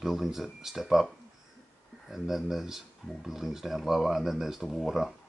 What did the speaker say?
Buildings that step up, and then there's more buildings down lower, and then there's the water.